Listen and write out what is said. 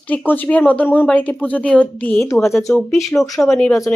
কোচবিহার মদনমোহন বাড়িতে পুজো দিয়ে 2024 লোকসভা নির্বাচনে।